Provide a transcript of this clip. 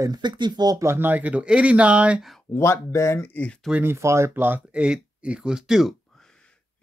And 64 plus 9 equals to 89. What then is 25 plus 8 equals 2?